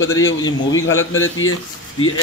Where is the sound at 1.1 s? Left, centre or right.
Left.